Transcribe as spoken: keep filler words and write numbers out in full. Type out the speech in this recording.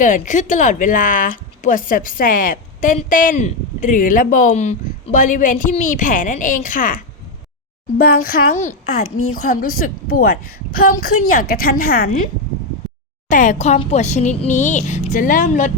กิดขึ้นตลอดเวลา ปวดแสบๆ เต้นๆ หรือระบม บริเวณที่มีแผลนั่นเองค่ะ บางครั้งอาจมีความรู้สึกปวดเพิ่มขึ้นอย่างกระทันหัน แต่ความปวดชนิดนี้จะเริ่มลด